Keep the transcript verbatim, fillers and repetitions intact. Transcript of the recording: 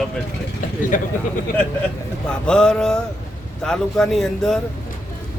ભાભર તાલુકાની અંદર.